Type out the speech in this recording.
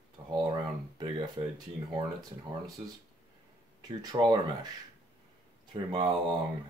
to haul around big F-18 Hornets and harnesses, to trawler mesh, 3 mile long.